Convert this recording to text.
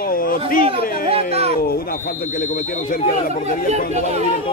Tigre. Una falta que le cometieron cerca de la portería cuando va a venir.